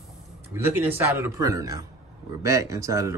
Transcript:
We're looking inside of the printer now. We're back inside of the